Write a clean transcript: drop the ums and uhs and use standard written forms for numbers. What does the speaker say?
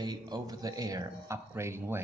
Over-the-air upgrading way.